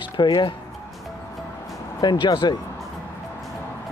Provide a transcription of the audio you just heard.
Pier, then Jazzy.